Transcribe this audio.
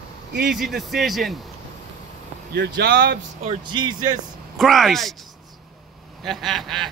Easy decision. Your jobs or Jesus Christ. Christ.